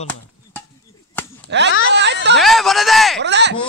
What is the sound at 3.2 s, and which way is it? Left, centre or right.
Speech, right.